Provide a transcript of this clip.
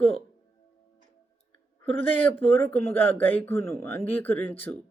హృదయపూర్వకముగా గైకొను, అంగీకరించు.